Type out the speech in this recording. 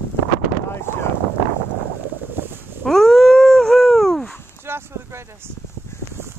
Nice job. Woohoo! Jeff, you're the greatest.